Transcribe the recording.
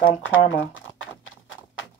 Karma.